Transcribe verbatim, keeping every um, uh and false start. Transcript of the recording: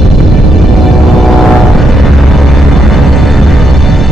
(no speech)